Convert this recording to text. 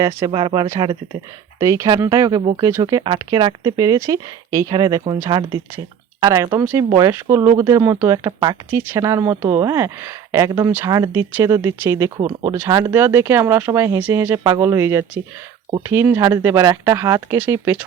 আসছে বারবার ঝাড় দিতে। তো এইখানটায় ওকে বকে ঝোঁকে আটকে রাখতে পেরেছি। এইখানে দেখুন ঝাড় দিচ্ছে, আর একদম সেই বয়স্ক লোকদের মতো একটা পাকচি ছেনার মতো, হ্যাঁ, একদম ঝাড় দিচ্ছে তো দিচ্ছেই। দেখুন ওর ঝাড় দেওয়া দেখে আমরা সবাই হেসে হেসে পাগল হয়ে যাচ্ছি। কঠিন ঝাড় দিতে পারে, একটা হাতকে সেই পেছন।